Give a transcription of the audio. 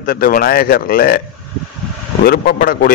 8 விநாயகரில் விருப்பப்படக்கூடிய.